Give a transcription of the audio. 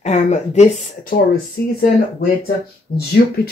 This Taurus season with Jupiter.